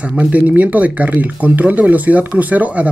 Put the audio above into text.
Mantenimiento de carril, control de velocidad crucero.